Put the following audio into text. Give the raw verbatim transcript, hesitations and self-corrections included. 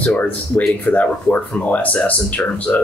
So we're waiting for that report from O S S in terms of.